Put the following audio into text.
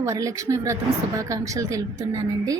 వరలక్ష్మి వ్రతం శుభాకాంక్షలు తెలుపుతున్నానండి.